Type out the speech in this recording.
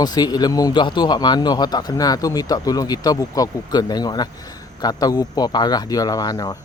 Kongsi ilmu doh tu, hok mano hok tok kena tu mitok tulung kito buko Google tengok nah. Kato rupo parah dio lah mano.